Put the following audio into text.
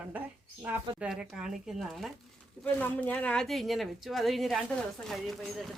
ഉണ്ട് 40 വരെ കാണിക്കുന്നതാണ്. ഇപ്പോൾ ഞാൻ ആദ്യം ഇങ്ങനെ വെച്ചു. അത് കഴിഞ്ഞ് 2 ദിവസം കഴിയുമ്പോൾ ഇതെടുത്ത്.